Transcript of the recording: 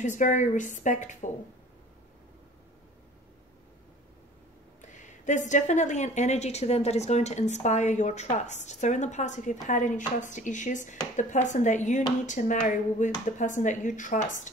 Who's very respectful. There's definitely an energy to them that is going to inspire your trust. So in the past, if you've had any trust issues, the person that you need to marry will be the person that you trust.